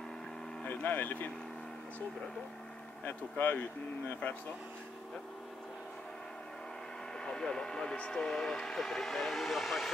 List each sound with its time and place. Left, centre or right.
0.7 s speech: left
3.1 s speech: left
7.2 s speech: centre